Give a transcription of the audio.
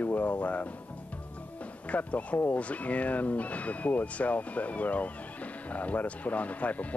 Will cut the holes in the pool itself that will let us put on the type of